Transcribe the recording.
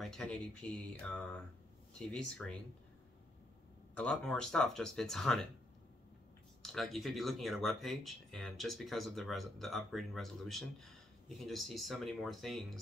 My 1080p TV screen, a lot more stuff just fits on it. Like you could be looking at a web page, and just because of the upgrading resolution, you can just see so many more things.